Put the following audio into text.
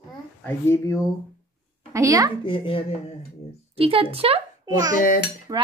I give you. Ahia? Here, yes. কি খাচ্ছ? Potato.